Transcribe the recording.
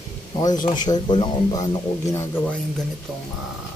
Okay, so share ko lang kung paano ko ginagawa yung ganitong